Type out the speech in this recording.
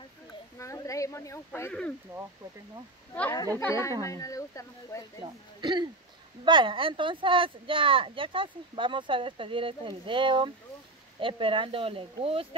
No nos trajimos ni un cohete. No, cohetes no. No, no le gustan los cohetes. No. Vaya, entonces ya casi vamos a despedir este video. Esperando les guste.